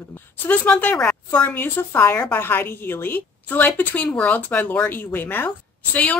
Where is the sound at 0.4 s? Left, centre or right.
Left.